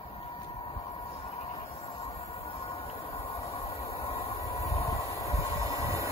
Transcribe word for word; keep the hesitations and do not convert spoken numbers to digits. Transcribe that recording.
(no speech)